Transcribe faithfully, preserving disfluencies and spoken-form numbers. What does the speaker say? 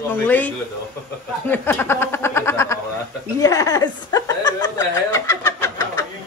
Mong Lee. Good though. Yes. Hey, what the hell?